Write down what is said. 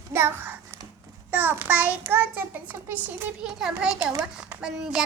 เดี๋ยว ต่อไปก็จะเป็น squishy ที่พี่ทำให้แต่ว่ามันยัด